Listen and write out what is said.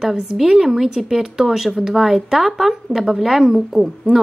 Взбили, мы теперь тоже в два этапа добавляем муку. Но